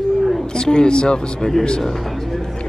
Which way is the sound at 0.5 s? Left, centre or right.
Centre.